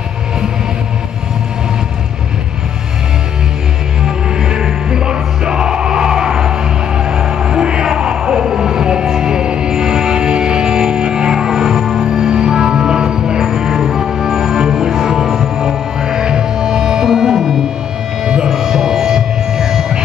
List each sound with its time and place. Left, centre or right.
4.0 s music: centre